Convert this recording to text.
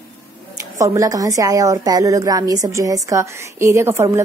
Formula कहाँ से आया और पैरेललोग्राम ये सब जो है इसका एरिया का फॉर्मूला।